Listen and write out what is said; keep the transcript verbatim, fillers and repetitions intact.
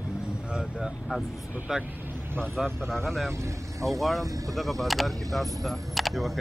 د عزیز هوتک بازار ته راغلی یم او غواړم په دغه بازار کې تاسو ته یوه.